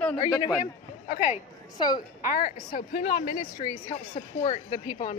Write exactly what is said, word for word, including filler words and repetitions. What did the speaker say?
Or you No, not that one. know him? Okay, so our so Punla Ministries helps support the people on.